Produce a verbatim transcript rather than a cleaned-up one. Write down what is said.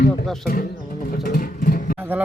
ব্যবসা করি, আমরা নৌকা চালাই।